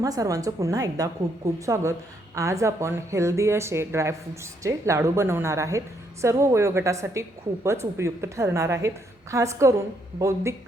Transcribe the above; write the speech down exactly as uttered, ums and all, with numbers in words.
तुम्हा सर्वांचं पुन्हा एकदा खूप खूप स्वागत. आज आपण हेल्दी असे ड्रायफ्रूट्सचे लाडू बनवणार आहेत. सर्व वयोगटासाठी खूपच उपयुक्त ठरणार आहेत, खास करून बौद्धिक.